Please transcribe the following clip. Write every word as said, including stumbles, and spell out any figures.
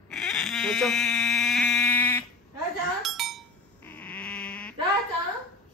ラーちゃん。ラーちゃん。ラーちゃん。